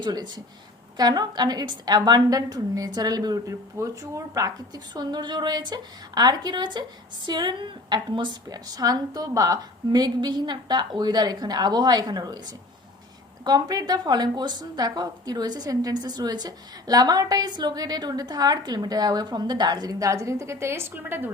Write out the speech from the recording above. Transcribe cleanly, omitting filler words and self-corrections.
চলেছে। কেন? কারণ it's abundant natural beauty, প্রচুর প্রাকৃতিক সৌন্দর্য রয়েছে। আর কি রয়েছে? সেরেন অ্যাটমসফিয়ার, শান্ত বা মেঘবিহীন একটা ওয়েদার এখানে, আবহাওয়া এখানে রয়েছে। Complete the following question. দেখো কি রয়েছে, সেন্টেন্সেস রয়েছে। Lamahatta is located 23rd kilometre away from the Darjeeling. Darjeeling থেকে 23 কিলোমিটার দূরে।